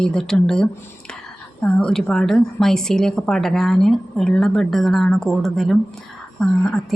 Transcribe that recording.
ചെയ്തിട്ടുണ്ട്. ഒരുപാട് മൈസീലിയൊക്കെ പടരാൻ ഉള്ള ബെഡുകളാണ് കൂടുതലും.